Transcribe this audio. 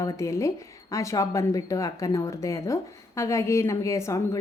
ಭದ್ರಾವತಿಯಲ್ಲಿ. ಆ ಶಾಪ್ ಬಂದುಬಿಟ್ಟು ಅಕ್ಕನವ್ರದ್ದೇ ಅದು. ಹಾಗಾಗಿ ನಮಗೆ ಸ್ವಾಮಿಗಳು.